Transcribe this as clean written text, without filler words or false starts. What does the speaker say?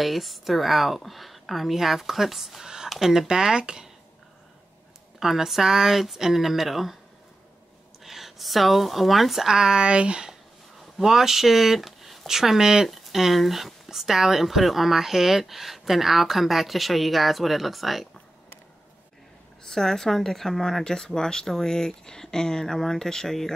Lace throughout. You have clips in the back, on the sides, and in the middle. So once I wash it, trim it, and style it and put it on my head, then I'll come back to show you guys what it looks like. So I just wanted to come on. I just washed the wig and I wanted to show you guys.